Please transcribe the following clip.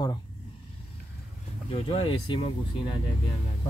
જોજો, એસીમાં ઘૂસી ના જાય, ધ્યાન રાખજો.